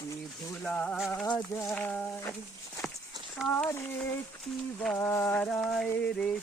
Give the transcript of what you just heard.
কি ভোলা যায়, আরেকটি বার আয় রে।